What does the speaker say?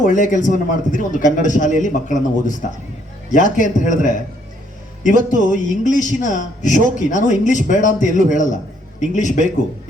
ಒಳ್ಳೆಯ ಕೆಲಸವನ್ನು ಮಾಡ್ತಿದ್ದೀರಿ ಒಂದು ಕನ್ನಡ ಶಾಲೆಯಲ್ಲಿ ಮಕ್ಕಳನ್ನು ಓದಿಸ್ತಾ. ಯಾಕೆ ಅಂತ ಹೇಳಿದ್ರೆ, ಇವತ್ತು ಈ ಇಂಗ್ಲೀಷಿನ ಶೋಕಿ, ನಾನು ಇಂಗ್ಲೀಷ್ ಬೇಡ ಅಂತ ಎಲ್ಲೂ ಹೇಳಲ್ಲ, ಇಂಗ್ಲೀಷ್ ಬೇಕು.